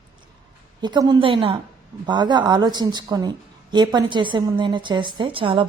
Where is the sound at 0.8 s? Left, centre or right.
Centre.